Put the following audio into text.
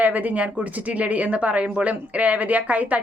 രേവതി ഞാൻ കുടിച്ചിട്ടില്ലടി എന്ന് പറയുമ്പോഴും രേവതി ആ കൈ